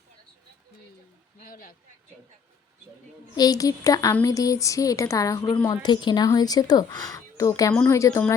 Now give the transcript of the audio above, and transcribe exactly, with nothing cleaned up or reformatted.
হুম, ভালো লাগছে। এই গিফটটা আমি দিয়েছি, এটা তাড়াহুড়োর মধ্যে কেনা হয়েছে তো তো কেমন হয়েছে তোমরা।